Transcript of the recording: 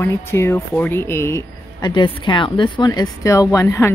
$22.48, a discount. This one is still 100.